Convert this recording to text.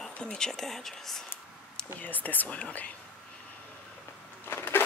Let me check the address. Yes, this one. Okay.